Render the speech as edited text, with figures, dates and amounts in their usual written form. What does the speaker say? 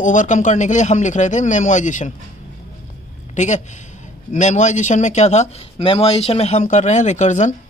Overcome करने के लिए हम लिख रहे थे मेमोआइजेशन। ठीक है, मेमोआइजेशन में क्या था, मेमोआइजेशन में हम कर रहे हैं रिकर्जन।